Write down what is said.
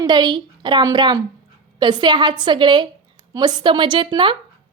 मंडळी, राम राम. कसे आहात सगळे? मस्त मजेत ना?